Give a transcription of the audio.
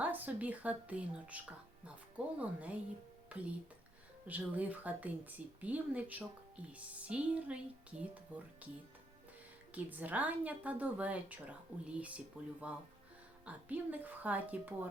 Собі хатиночка, навколо неї пліт. Жили в хатинці півничок і сірий кіт Воркіт. Кіт зрання та до вечора у лісі полював, а півник в хаті.